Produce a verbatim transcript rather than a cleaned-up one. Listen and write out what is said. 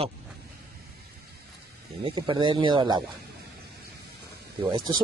Tiene que perder el miedo al agua. Digo, esto es